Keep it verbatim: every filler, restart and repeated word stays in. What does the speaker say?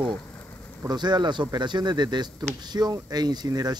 Procede a las operaciones de destrucción e incineración.